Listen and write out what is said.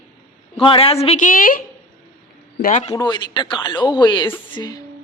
ঘরে আসবি কি? দেখ পুরো ওই দিকটা কালো হয়ে এসছে।